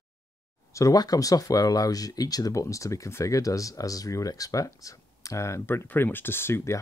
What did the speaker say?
So the Wacom software allows each of the buttons to be configured as you would expect, pretty much to suit the